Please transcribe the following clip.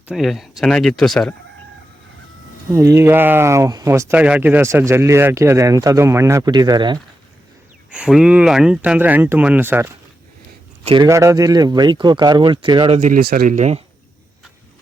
ಚೆನ್ನಾಗಿತ್ತು ಸರ್. ಈಗ ಹೊಸ್ದಾಗಿ ಹಾಕಿದ್ದಾರೆ ಸರ್, ಜಲ್ಲಿ ಹಾಕಿ ಅದು ಎಂಥದ್ದು ಮಣ್ಣು ಹಾಕ್ಬಿಟ್ಟಿದ್ದಾರೆ. ಫುಲ್ ಅಂಟಂದರೆ ಅಂಟು ಮಣ್ಣು ಸರ್. ತಿರ್ಗಾಡೋದಿಲ್ಲಿ ಬೈಕು ಕಾರ್ಗಳು ತಿರ್ಗಾಡೋದಿಲ್ಲಿ ಸರ್ ಇಲ್ಲಿ.